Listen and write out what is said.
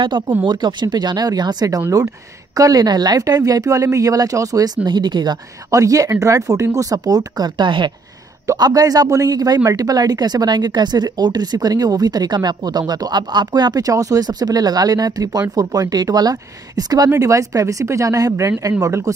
तो आपको मोर के ऑप्शन पे जाना है और यहाँ से डाउनलोड कर लेना है। Life time VIP वाले में ये वाला चाओस OS नहीं दिखेगा और ये एंड्रॉयड 14 को सपोर्ट करता है। तो अब गाइज आप बोलेंगे कि भाई मल्टीपल आईडी कैसे बनाएंगे, कैसे ओट रिसीव करेंगे, वो भी तरीका मैं आपको बताऊंगा। तो अब आपको यहाँ पे चाओस OS सबसे पहले लगा लेना है 3.4.8 वाला। इसके बाद में डिवाइस प्राइवेसी पे जाना है, brand and model को।